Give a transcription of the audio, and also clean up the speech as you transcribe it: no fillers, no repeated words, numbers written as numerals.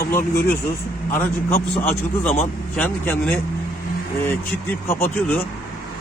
Kablolarını görüyorsunuz. Aracın kapısı açıldığı zaman kendi kendine kilitleyip kapatıyordu.